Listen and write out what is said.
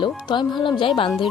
তো আমি ভাবলাম যাই বান্ধবীর।